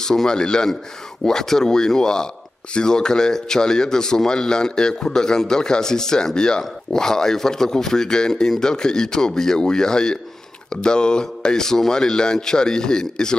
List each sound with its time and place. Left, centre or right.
0.0 s speech: centre